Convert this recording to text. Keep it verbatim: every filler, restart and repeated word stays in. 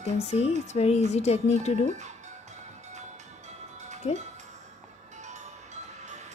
You can see it's very easy technique to do. Okay.